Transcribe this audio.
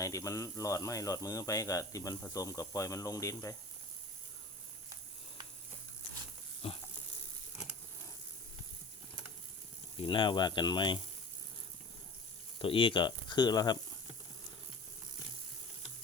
ไหนตี้มันหลอดไม้หลอดมือไปก็ตี้มันผสมก็ปล่อยมันลงดินไป ปี๋หน้าว่ากั๋นใหม่ ตั๋วอี้ก็คือแล้วครับ